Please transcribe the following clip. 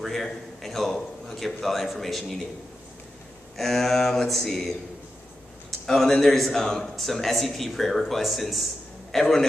Over here, and he'll hook you up with all the information you need. Let's see. Oh, and then there's some SEP prayer requests, since everyone knows.